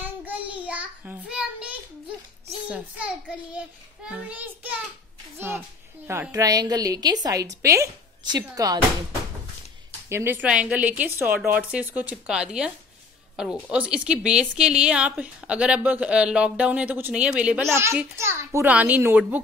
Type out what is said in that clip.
लिया, हाँ। फिर हमने एक सर्कल लिए, फिर हमने इसके हाँ, ट्रायंगल लेके साइड्स पे चिपका दिए। ये हमने ट्रायंगल लेके 100 डॉट से उसको चिपका दिया। और वो और इसकी बेस के लिए आप अगर अब लॉकडाउन है तो कुछ नहीं अवेलेबल, आपकी पुरानी नोटबुक।